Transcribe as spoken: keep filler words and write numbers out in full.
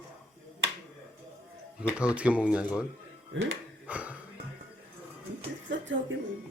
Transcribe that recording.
이걸 다 어떻게 먹냐, 이걸? 응? 됐어, 저기.